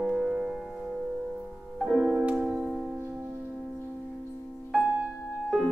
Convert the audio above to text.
(no speech)